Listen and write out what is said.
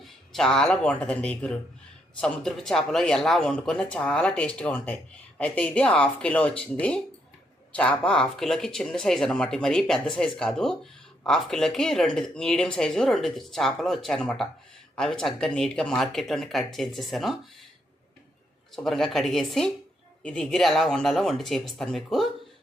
చాలా బాగుంటుందండి ఇగురు. సముద్రపు చేపలు ఎలా వండుకున్నా చాలా టేస్ట్గా ఉంటాయి. అయితే ఇది హాఫ్ కిలో వచ్చింది చేప. హాఫ్ కిలోకి చిన్న సైజు అనమాట, మరీ పెద్ద సైజు కాదు. హాఫ్ కిలోకి రెండు మీడియం సైజు రెండు చేపలు వచ్చాయన్నమాట. అవి చక్కగా నీట్గా మార్కెట్లోనే కట్ చేసేసాను. శుభ్రంగా కడిగేసి ఇది ఇగురు ఎలా వండాలో వండి చేపిస్తాను మీకు.